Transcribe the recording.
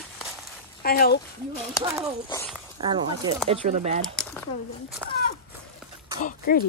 I hope. You hope. I hope. I don't like it. It's really bad. It's really good. Grady.